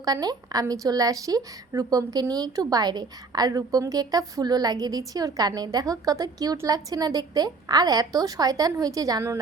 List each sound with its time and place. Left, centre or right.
0.0 s a woman's voice: right